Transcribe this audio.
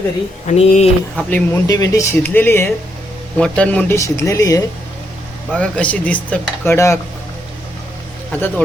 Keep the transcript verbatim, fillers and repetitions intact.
घरी आणि आपली मुंडी बिंडी शिजलेली आहे, मटण मुंडी शिजलेली आहे. बघा कशी दिसतं कडक. आता थोडं.